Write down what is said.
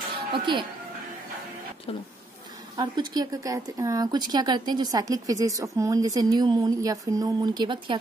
Okay, चलो। और कुछ क्या करते हैं जो cyclic phases of moon, जैसे न्यू मून या फिर नो मून के वक्त क्या।